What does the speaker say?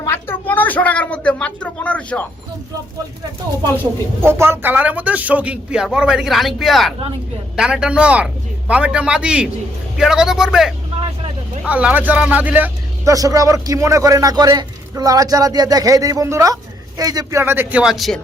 মাত্র 1500 টাকার মধ্যে, মাত্র 1500। একদম টপ কোয়ালিটির একটা ওপাল শৌখিন। ওপাল কালারের মধ্যে শৌখিন পেয়ার। বড় ভাই, এটা কি running pair? Running pair. ডানেরটা নর, বামেরটা মাদি। পেয়ারটা কত পড়বে? আর লাড়াচাড়া না দিলে দর্শকরা আবার কি মনে করে না করে, একটু লাড়াচাড়া দিয়ে দেখাই দিই বন্ধুরা। এই যে পেয়ারটা দেখতে পাচ্ছেন।